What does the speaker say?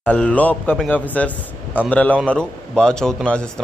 Hello upcoming officers, అందరు ఎలా ఉన్నారు? బాగా చదువుతున్న ఆశిస్తున్నాను.